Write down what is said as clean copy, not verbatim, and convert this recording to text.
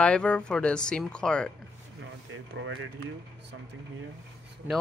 Driver for the SIM card. No, they provided you something here. No.